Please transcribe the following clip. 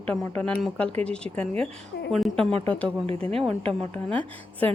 Tomato, ನಾನು 3/4 KG ಚಿಕನ್ಗೆ ಒಂದು tomato ತೊಗೊಂಡಿದ್ದೀನಿ. ಒಂದು ಟೊಮೊಟೊನ ಸಣ್ಣ.